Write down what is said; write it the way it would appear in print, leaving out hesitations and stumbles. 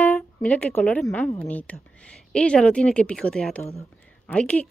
Mira qué colores más bonitos. Ella lo tiene que picotear todo. Ay, qué.